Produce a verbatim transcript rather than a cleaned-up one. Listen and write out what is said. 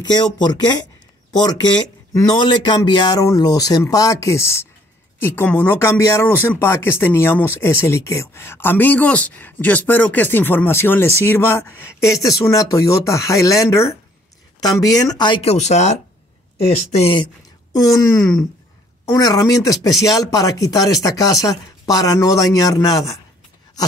¿Por qué? Porque no le cambiaron los empaques. Y como no cambiaron los empaques, teníamos ese liqueo. Amigos, yo espero que esta información les sirva. Esta es una Toyota Highlander. También hay que usar este, un, una herramienta especial para quitar esta casa para no dañar nada.